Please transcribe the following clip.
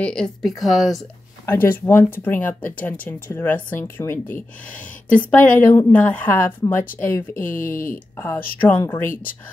It's because I just want to bring up attention to the wrestling community. Despite I don't not have much of a strong reach.